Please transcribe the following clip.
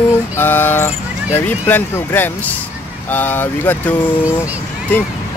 When we plan programs, we got to think.